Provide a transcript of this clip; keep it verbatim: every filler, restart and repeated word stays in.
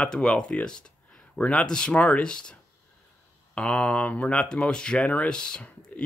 the wealthiest. We're not the smartest. Um, we're not the most generous.